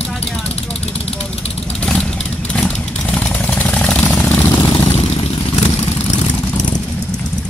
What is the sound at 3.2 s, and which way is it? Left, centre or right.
Vehicle, centre.